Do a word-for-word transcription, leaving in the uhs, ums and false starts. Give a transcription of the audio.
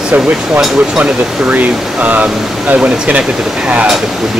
So which one, which one of the three, um, uh, when it's connected to the pad, would be